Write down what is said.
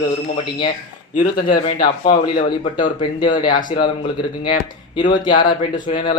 விரும்ப மாட்டீங்க. 25வது பாயிண்ட் அப்பா வழியில் வழிபட்ட ஒரு பெண் தேவருடைய ஆசீர்வாதம் உங்களுக்கு இருக்குங்க. 26வது பாயிண்ட் சுயநல.